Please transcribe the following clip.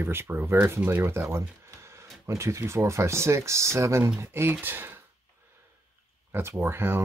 Sprue. Very familiar with that one. 1, 2, 3, 4, 5, 6, 7, 8. That's Warhound.